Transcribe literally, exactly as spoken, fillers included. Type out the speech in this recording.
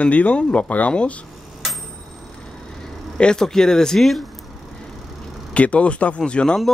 Prendido, lo apagamos. Esto quiere decir que todo está funcionando.